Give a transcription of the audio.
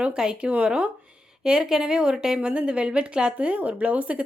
கைக்கும் வரும். ஏற்கனவே ஒரு டைம் வந்து இந்த வெல்வெட் கிளாத்து ஒரு ப்ளவுஸுக்கு.